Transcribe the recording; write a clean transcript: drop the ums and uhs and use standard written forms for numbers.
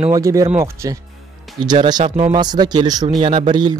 Genoaga bermoqchi. Ijara shartnomasida kelishuvni yana bir yilga.